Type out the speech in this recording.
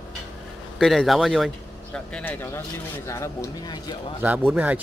Cây này giá bao nhiêu anh? Dạ, cây này cháu giao lưu thì giá là 42 triệu ạ. Giá 42.